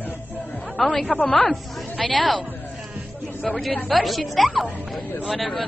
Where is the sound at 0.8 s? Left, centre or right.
Centre.